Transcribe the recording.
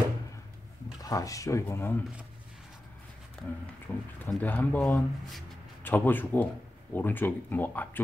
다 아시죠? 이거는 종이 필터인데 한번 접어주고 오른쪽 뭐 앞쪽.